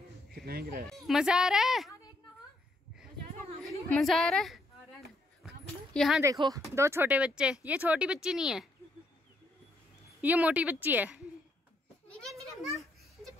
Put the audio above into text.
कितना ही गिरा है। मजा आ रहा है, मजा आ रहा है। यहाँ देखो दो छोटे बच्चे, ये छोटी बच्ची नहीं है, ये मोटी बच्ची है।